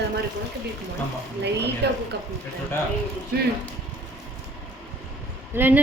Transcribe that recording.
மாதிரி இருக்கும். உனக்கு எப்படி இருக்குமா? ஆமா. லைட்டாக உப்பு கப்பு. எடுத்துட்டா? ம். இல்லை, என்ன?